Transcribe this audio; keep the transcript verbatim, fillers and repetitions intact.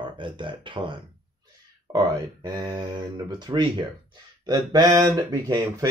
At that time. All right, and number three here. That band became famous.